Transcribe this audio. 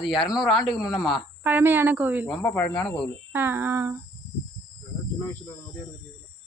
அது 200 ஆண்டுக்கு முன்னம்மா. பழமையான கோவில். ரொம்ப பழமையான கோவில். ஆ ஆ. சின்ன வயசுல இருக்கும்போதே இருக்குது.